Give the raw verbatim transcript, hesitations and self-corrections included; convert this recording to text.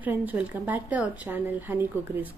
Friends, welcome back to our channel Honey Cookeries.